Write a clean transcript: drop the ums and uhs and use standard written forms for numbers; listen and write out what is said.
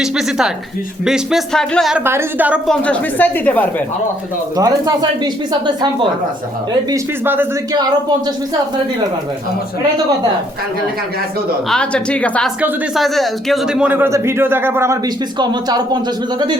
20 পিসই থাক, 20 পিস থাকলে আর বাইরে যদি আরো 50 পিস চাই দিতে পারবেন। আরো আছে, দেওয়া যাবে। ধরেন চাচা 20 পিস আপনার স্যাম্পল, আরো আছে, হ্যাঁ। এই 20 পিস বাদে যদি কেউ আরো 50 পিস আপনারা দিতে পারবেন, এটাই তো কথা। কালকে কালকে আজকেও দেওয়া যাবে। আচ্ছা ঠিক আছে, আজকেও যদি চাই যে কেউ যদি মনে করে যে ভিডিও দেখার পর আমার 20 পিস কম হচ্ছে, আরো 50 পিস দরকার, দিতে।